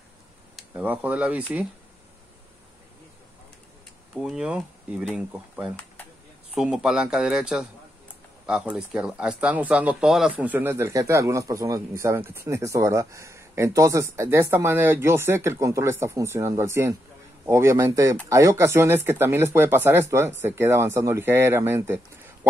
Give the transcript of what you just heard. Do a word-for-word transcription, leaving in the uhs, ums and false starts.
Me bajo de la bici, puño y brinco. Bueno, sumo palanca derecha, bajo la izquierda. Están usando todas las funciones del G T. Algunas personas ni saben que tiene esto, ¿verdad? Entonces, de esta manera yo sé que el control está funcionando al cien. Obviamente, hay ocasiones que también les puede pasar esto, ¿eh? Se queda avanzando ligeramente.